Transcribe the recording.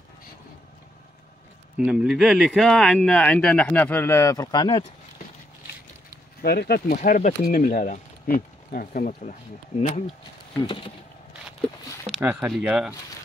النمل. لذلك عندنا إحنا في القناة طريقة محاربة النمل هذا. كما تلاحظون النحل. خلية.